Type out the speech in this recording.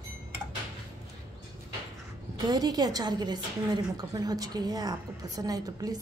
Carry के अचार की रेसिपी मेरी मुकम्मल हो चुकी है। आपको पसंद आई तो प्लीज़।